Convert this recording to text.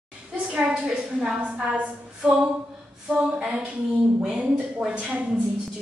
This character is pronounced as feng, feng, and it can mean wind or tendency to do.